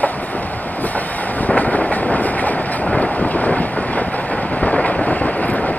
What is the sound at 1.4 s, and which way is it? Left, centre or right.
Vehicle, left.